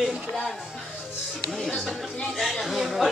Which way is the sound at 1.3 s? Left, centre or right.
Centre.